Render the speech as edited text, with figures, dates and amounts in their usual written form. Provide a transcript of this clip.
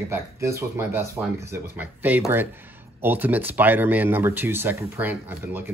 Back. This was my best find because it was my favorite. Ultimate Spider-Man #2, second print. I've been looking